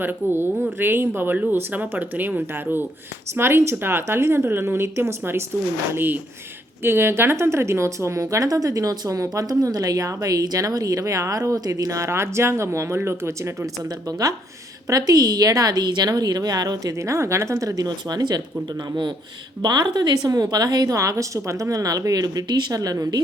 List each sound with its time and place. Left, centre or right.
0.0 s a woman's voice: right
14.1 s a woman's voice: right
17.0 s a woman's voice: right
19.6 s a woman's voice: right